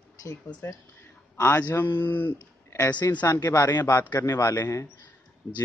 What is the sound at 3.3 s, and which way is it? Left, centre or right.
Speech, left.